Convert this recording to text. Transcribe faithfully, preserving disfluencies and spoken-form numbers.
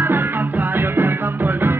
Al Macario te.